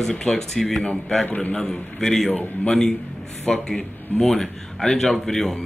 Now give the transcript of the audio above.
Is it Plugz TV, and I'm back with another video. Money fucking morning. I didn't drop a video in